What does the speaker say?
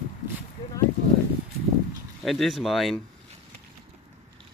And this is mine.